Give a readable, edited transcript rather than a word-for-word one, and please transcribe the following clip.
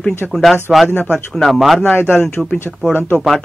చూపించకుండా స్వాధీనపరుచుకున్న మారణాయుధాలను చూపించకపోవడంతో పాటు.